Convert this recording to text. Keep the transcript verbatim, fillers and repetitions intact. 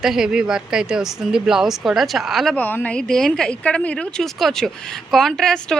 Heavy work అయితే వస్తుంది. Blouse కూడా చాలా బాగున్నాయి. దేనికి ఇక్కడ మీరు చూసుకోవచ్చు కాంట్రాస్ట్.